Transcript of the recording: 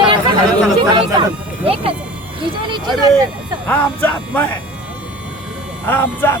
निश्चित आहे का? एकच विजय निश्चित. अरे, हा आमचा आत्मा आहे, हा आमचा.